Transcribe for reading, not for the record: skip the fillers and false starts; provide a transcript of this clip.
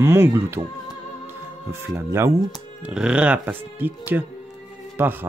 Monglouton, Flamiaou, Rapaspic, Para.